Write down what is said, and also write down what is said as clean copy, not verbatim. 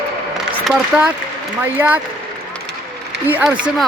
Спартак, Маяк и Арсенал.